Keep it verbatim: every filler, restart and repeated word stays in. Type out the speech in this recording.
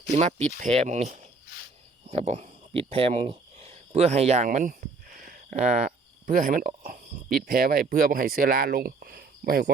ที่มาปิดแผลหมองนี้ ครับผมปิดแผลหมองนี้ เพื่อให้ยางมัน อ่าเพื่อให้มัน ปิดแผลไว้เพื่อบ่ให้เชื้อราลง บ่ให้